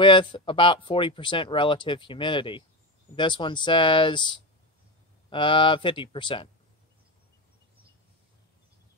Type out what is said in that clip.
With about 40% relative humidity. This one says 50%.